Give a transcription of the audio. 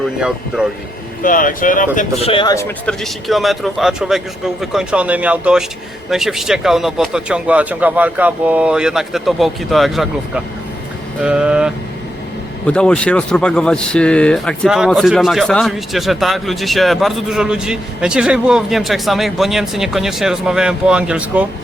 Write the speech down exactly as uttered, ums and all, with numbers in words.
Nie od drogi. I Tak, że raptem to przejechaliśmy czterdzieści kilometrów, a człowiek już był wykończony, miał dość, no i się wściekał, no bo to ciągła, ciągła walka, bo jednak te tobołki to jak żaglówka. Eee, Udało się rozpropagować e, akcję pomocy dla oczywiście, Maxa? Oczywiście, że tak, ludzie się, bardzo dużo ludzi, najciężej było w Niemczech samych, bo Niemcy niekoniecznie rozmawiają po angielsku.